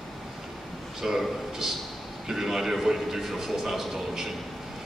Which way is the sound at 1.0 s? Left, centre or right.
Centre.